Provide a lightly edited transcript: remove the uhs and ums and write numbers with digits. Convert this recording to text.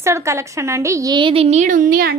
Collection అండి. ఏది need ఉంది అంటే.